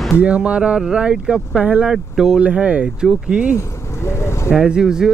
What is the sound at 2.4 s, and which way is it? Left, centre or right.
Speech, right.